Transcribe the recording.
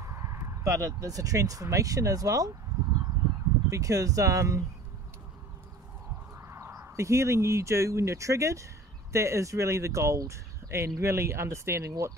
But it's a transformation as well, because the healing you do when you're triggered, that is really the gold, and really understanding what